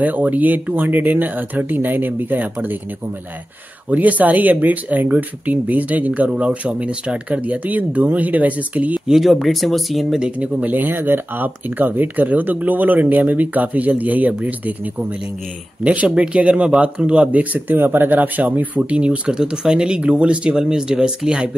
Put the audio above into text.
है और ये 239 MB का यहाँ पर देखने को मिला है। और ये सारे ही updates Android 15 based हैं जिनका roll out Xiaomi ने स्टार्ट कर दिया। तो ये दोनों ही डिवाइसेस के लिए ये जो अपडेट्स हैं वो CN में देखने को मिले हैं। अगर आप इनका वेट कर रहे हो तो ग्लोबल और इंडिया में भी काफी जल्द यही अपडेट्स देखने को मिलेंगे। नेक्स्ट अपडेट की अगर मैं बात करूं तो आप देख सकते हो यहाँ पर अगर आप Xiaomi 14 use करते हो तो finally global stable में इस डिवाइस के लिए हाइपर